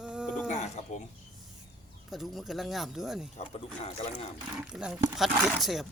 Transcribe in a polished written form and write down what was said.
ปลาดุกนาครับผม ปลาดุกมันกำลังงามด้วยนี่ ครับ ปลาดุกนากำลังงาม กำลังผัดเผ็ดแซ่บ